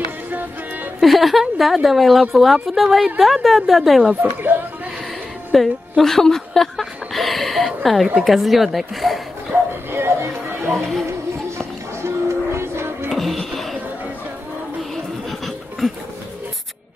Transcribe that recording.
Да, давай лапу, лапу, давай, да, да, да, дай лапу. Дай. Ах ты, козленок.